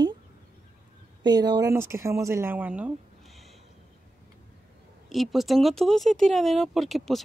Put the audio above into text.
Pero ahora nos quejamos del agua, ¿no? Y pues tengo todo ese tiradero porque pues